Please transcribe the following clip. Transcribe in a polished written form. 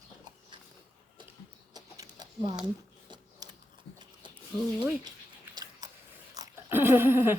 หวาน โอ้ย